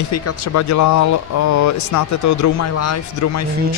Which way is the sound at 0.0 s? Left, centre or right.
Left.